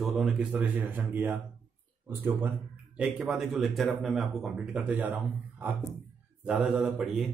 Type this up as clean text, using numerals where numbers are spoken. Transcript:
चोलों ने किस तरह से शासन किया, उसके ऊपर एक के बाद एक जो लेक्चर अपने मैं आपको कंप्लीट करते जा रहा हूँ। आप ज़्यादा से ज़्यादा पढ़िए।